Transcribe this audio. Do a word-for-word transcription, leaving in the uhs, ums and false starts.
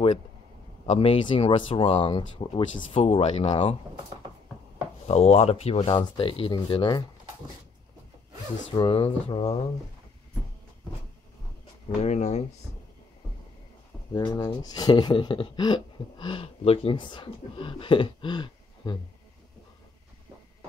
With amazing restaurant, which is full right now. A lot of people downstairs eating dinner. This is room, this room. Very nice. Very nice. Looking so.